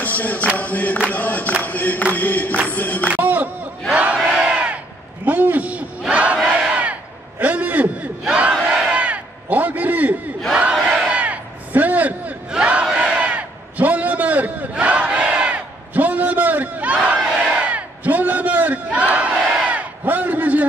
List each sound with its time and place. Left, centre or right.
0.0 s music: left
0.6 s chant: left
1.1 s a sound: left
2.1 s chant: left
3.1 s music: right
3.9 s battle cry: centre
4.2 s battle cry: centre
5.2 s battle cry: right
10.7 s a sound: centre
12.5 s battle cry: centre
12.8 s a sound: centre
17.4 s battle cry: centre